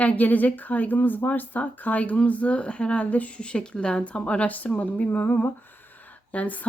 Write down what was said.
Eğer gelecek kaygımız varsa kaygımızı herhalde şu şekilde, yani tam araştırmadım bilmiyorum ama yani.